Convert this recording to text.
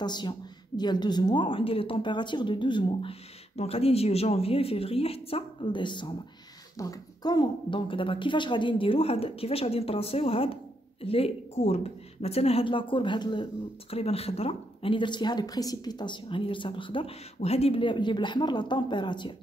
ديال 12 mois وعندي les températures de 12 mois. Donc غادي نجيو janvier، février حتى ل décembre. Donc comment، donc دابا كيفاش غادي نديرو هاد، كيفاش غادي نطراسيو هاد les courbes؟ مثلا هاد la courbe هاد تقريبا خضراء، يعني درت فيها les précipitations، يعني درتها بالخضر، وهذه اللي بالأحمر la température.